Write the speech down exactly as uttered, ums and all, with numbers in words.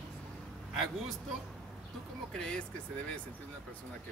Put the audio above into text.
A gusto. ¿Tú cómo crees que se debe sentir una persona que